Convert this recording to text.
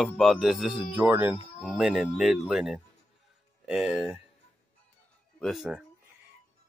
About this. This is Jordan linen, mid linen. And listen.